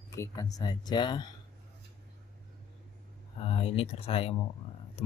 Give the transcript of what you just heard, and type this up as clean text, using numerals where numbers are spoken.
Oke kan saja. Ini terserah yang mau.